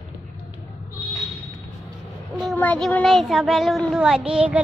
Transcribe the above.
मजी बनाई सा, बैलून दुआ दिए।